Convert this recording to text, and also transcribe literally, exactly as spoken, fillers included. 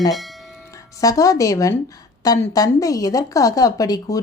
சகாதேவன் தன் தந்தை எதற்காக அப்படி கூறி.